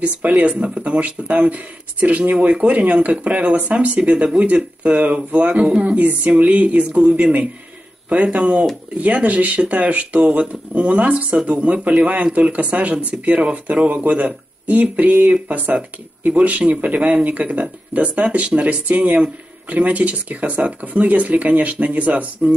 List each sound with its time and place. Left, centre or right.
0.0 s speech: right